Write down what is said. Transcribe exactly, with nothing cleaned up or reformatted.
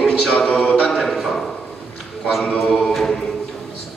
Cominciato tanti anni fa, quando.